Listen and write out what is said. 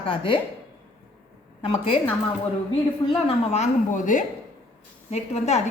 ஆகாது. நமக்கு நம்ம ஒரு வீடு ஃபுல்லாக நம்ம வாங்கும்போது நெட் வந்து அதிக.